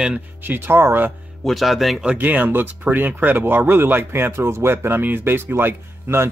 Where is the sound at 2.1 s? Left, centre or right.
Centre.